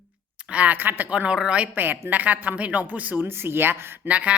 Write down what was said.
ฆาตกร 108 นะคะ ทำให้น้องผู้สูญเสียนะคะ